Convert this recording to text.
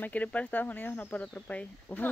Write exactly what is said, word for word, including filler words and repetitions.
Me quiero ir para Estados Unidos, no para otro país.